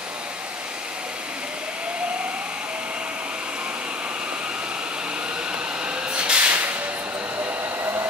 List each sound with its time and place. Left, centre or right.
6.1 s vehicle: right
7.8 s hair dryer: right